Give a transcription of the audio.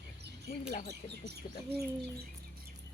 বুঝ লাফাচ্ছে এটা পুচকেটা।